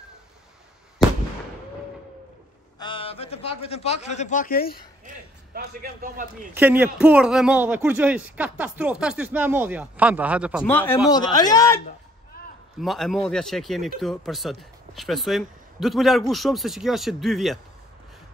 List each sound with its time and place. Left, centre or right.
2.8 s a man's voice: centre
5.0 s a sound: right
6.5 s speech: centre
10.6 s speech: centre
12.8 s speech: centre